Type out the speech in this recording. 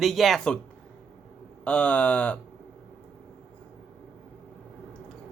ได้แย่สุด